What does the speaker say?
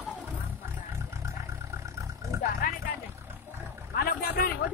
Udah, rani tanja. Malok dia berani.